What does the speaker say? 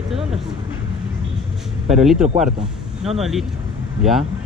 Dólares. Pero el litro cuarto. No, no, el litro. ¿Ya?